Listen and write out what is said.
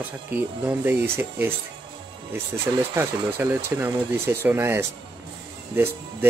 Aquí donde dice este es el espacio, lo seleccionamos, dice zona de